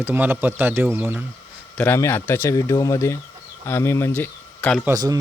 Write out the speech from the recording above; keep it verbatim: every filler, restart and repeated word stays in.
तुम्हाला पत्ता देऊ म्हणून. तर आम्ही आत्ताच्या व्हिडिओमध्ये आम्ही म्हणजे कालपासून.